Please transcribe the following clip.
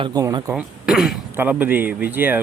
எல்லாருக்கும் வணக்கம். தளபதி விஜய்.